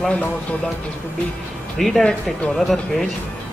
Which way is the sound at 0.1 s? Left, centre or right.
Left.